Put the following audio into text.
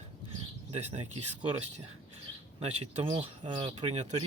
Десь на якійсь скорості. Значить, тому прийнято.